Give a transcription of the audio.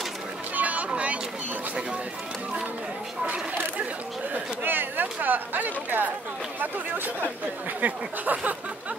ねえ、なんかあれか、マトリョーシカみたいな。